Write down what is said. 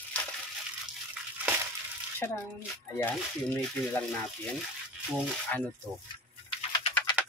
Charan! Ayan, silipin na lang natin kung ano to.